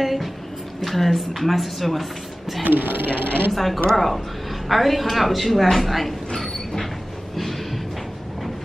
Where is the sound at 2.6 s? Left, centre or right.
Right.